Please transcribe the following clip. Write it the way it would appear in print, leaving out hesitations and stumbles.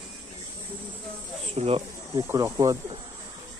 Celui-là, les couleurs quad.